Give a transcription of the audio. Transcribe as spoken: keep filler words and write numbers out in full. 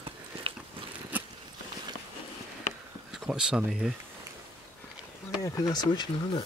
It's quite sunny here. Oh yeah, because that's original, isn't it?